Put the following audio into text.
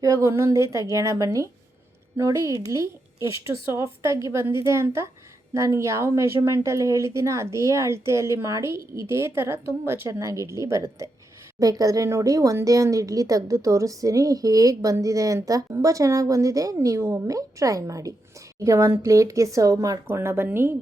ಇವಾಗ ಒಂದೊಂದೇ ತೆಗಿಯೋಣ ಬನ್ನಿ. ನೋಡಿ, ಇಡ್ಲಿ ಎಷ್ಟು ಸಾಫ್ಟಾಗಿ ಬಂದಿದೆ ಅಂತ. ನಾನು ಯಾವ ಮೆಷರ್ಮೆಂಟಲ್ಲಿ ಹೇಳಿದ್ದೀನೋ ಅದೇ ಅಳತೆಯಲ್ಲಿ ಮಾಡಿ, ಇದೇ ಥರ ತುಂಬ ಚೆನ್ನಾಗಿ ಇಡ್ಲಿ ಬರುತ್ತೆ. ಬೇಕಾದರೆ ನೋಡಿ, ಒಂದೇ ಒಂದು ಇಡ್ಲಿ ತೆಗೆದು ತೋರಿಸ್ತೀನಿ ಹೇಗೆ ಬಂದಿದೆ ಅಂತ. ತುಂಬ ಚೆನ್ನಾಗಿ ಬಂದಿದೆ, ನೀವು ಒಮ್ಮೆ ಟ್ರೈ ಮಾಡಿ. ಈಗ ಒಂದು ಪ್ಲೇಟ್ಗೆ ಸರ್ವ್ ಮಾಡ್ಕೊಂಡ ಬನ್ನಿ.